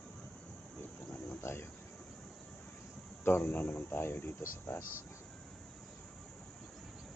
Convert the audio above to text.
Dito na naman tayo. Tour na naman tayo dito sa taas.